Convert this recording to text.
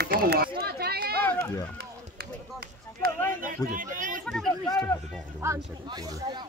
Yeah. We still have the ball going in the second quarter.